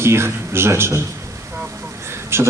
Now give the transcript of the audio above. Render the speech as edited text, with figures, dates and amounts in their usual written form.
Rzeczy. Przede